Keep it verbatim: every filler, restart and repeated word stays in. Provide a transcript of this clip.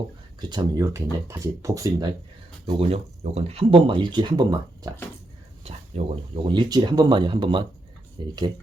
그렇지 않으면 이렇게 이제 다시 복습입니다. 요건요, 요건 한 번만, 일주일에 한 번만. 자, 자, 요건요, 요건 일주일에 한 번만요, 한 번만. 이렇게.